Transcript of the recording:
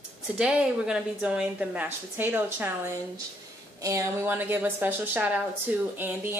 Today we're going to be doing the mashed potato challenge, and we want to give a special shout out to Andy.